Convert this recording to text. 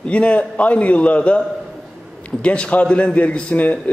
Yine aynı yıllarda Genç Kardelen dergisini